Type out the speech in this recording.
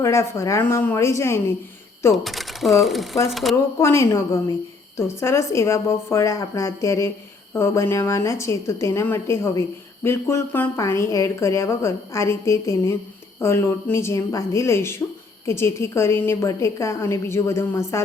વડા ફરાળમાં મળી જાય ને તો ઉપવાસ કરવો કોને ન ગમે? તો સરસ એવા બફવડા આપણા અત્યારે બનાવવાના છે. તો તેના માટે હવે બિલકુલ પણ પાણી એડ કર્યા વગર આ રીતે તેને લોટની જેમ બાંધી લઈશું કે જેથી કરીને બટેકા અને બીજો બધો મસાલો.